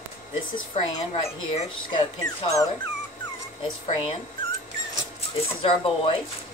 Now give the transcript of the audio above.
This is Fran right here. She's got a pink collar. That's Fran. This is our boy.